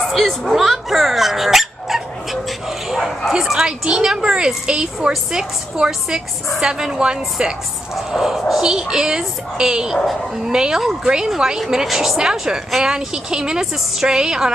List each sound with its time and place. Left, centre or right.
0.0 s speech: centre
3.3 s speech: centre
3.5 s a woman's voice: centre